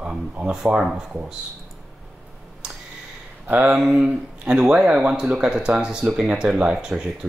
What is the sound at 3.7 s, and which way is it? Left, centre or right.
Speech, centre.